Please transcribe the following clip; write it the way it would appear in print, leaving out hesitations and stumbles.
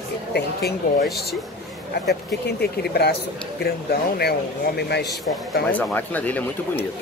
Tem quem goste, até porque quem tem aquele braço grandão, né? Um homem mais fortão. Mas a máquina dele é muito bonita.